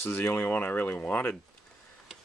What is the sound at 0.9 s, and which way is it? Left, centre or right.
Speech, left.